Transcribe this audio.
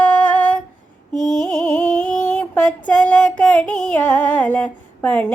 ఈ పచ్చల కడియాల.